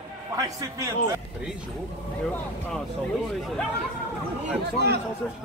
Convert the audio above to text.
Vai se pensar. Três jogos? Ah, só dois, é. Só um, só.